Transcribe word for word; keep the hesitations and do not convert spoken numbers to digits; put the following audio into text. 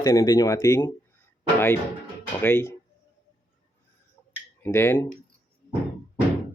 And then yung ating pipe. Okay? And then,